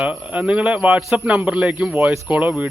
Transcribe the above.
നിങ്ങളുടെ WhatsApp നമ്പറിലേക്കും voice കോളോ.